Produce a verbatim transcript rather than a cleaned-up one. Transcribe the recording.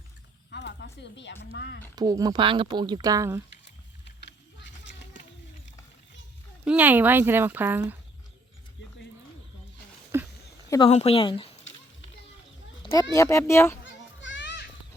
เขาว่าเขาซื้อเบี้ยมันมา ปลูกมะพร้าวกับปลูกอยู่กลาง มันใหญ่ไว้ที่ได้มะพร้าว ให้บอกห้องพ่อใหญ่นะ แป๊บเดียวแป๊บเดียว